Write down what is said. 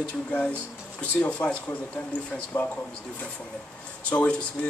You guys to see your fights because the time difference back home is different from me. So I wish to sleep.